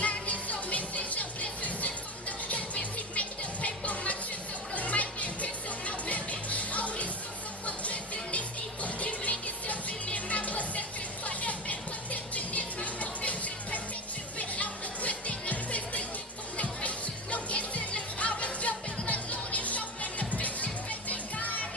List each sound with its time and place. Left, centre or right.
0.0 s music: left